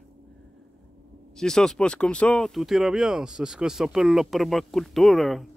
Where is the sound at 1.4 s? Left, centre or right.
Centre.